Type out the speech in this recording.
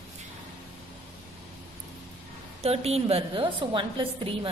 13 வருது. So 1 plus 3.